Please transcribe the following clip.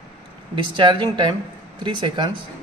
Discharging time 3 seconds.